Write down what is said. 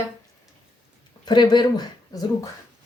Приберу з рук.